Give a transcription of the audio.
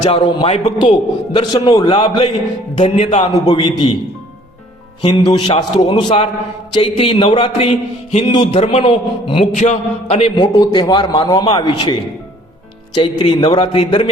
હજારો માઈ ભક્તો દર્શનનો લાભ લઈ ધન્યતા અનુભવી હતી. હિન્દુ શાસ્ત્રો અનુસાર ચૈત્રી નવરાત્રી હિન્દુ ધર્મનો મુખ્ય અને મોટો તહેવાર માનવામાં આવે છે. ચૈત્રી નવરાત્રી દરમિયાન.